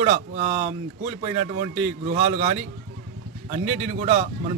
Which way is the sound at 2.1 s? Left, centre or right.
Centre.